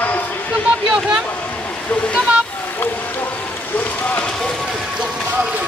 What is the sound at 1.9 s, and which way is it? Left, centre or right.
Speech, centre.